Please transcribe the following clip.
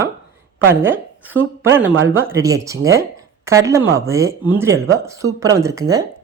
பாருங்கள், சூப்பராக நம்ம அல்வா ரெடி ஆயிடுச்சுங்க. கடலை மாவு முந்திரி அல்வா சூப்பராக வந்திருக்குங்க.